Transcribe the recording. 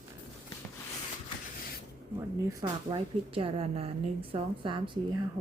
งวดนี้ฝากไว้พิจารณา1 2 3 4 5